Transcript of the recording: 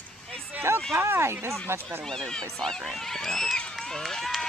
Go Kai! This is much better weather to play soccer in. Yeah.